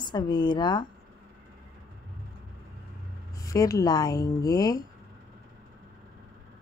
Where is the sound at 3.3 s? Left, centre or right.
Centre.